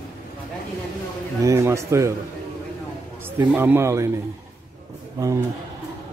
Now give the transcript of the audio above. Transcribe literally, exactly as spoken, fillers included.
Ini master steam amal ini. Bang.